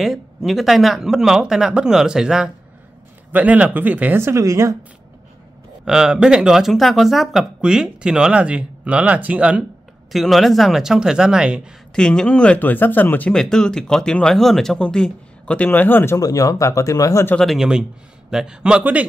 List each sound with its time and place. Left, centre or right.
0.0 s speech: centre
3.3 s speech: centre
4.2 s a woman's voice: right
5.9 s speech: centre
10.1 s speech: centre
11.9 s speech: centre
13.3 s speech: centre; by 16.2 s left
16.2 s speech: left
17.6 s speech: centre